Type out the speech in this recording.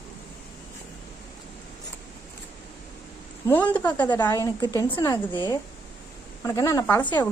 மோந்து பார்க்காதடா, எனக்கு டென்ஷன் ஆகுது. உனக்கு என்ன நான் பழசையா?